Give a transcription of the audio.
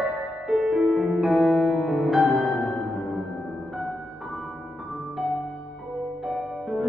(no speech)